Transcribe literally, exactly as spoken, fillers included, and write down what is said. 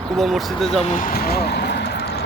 কুবা মসজিদে যাবো।